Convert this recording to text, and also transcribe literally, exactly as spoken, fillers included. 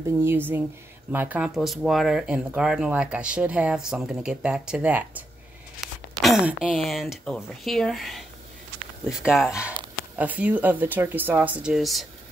Been using my compost water in the garden like I should have, so I'm gonna get back to that. And over here, we've got a few of the turkey sausages.